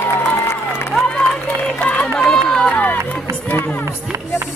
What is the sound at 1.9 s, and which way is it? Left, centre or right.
Run, centre.